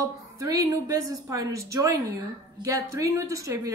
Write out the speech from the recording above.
Help 3 new business partners join you, get 3 new distributors.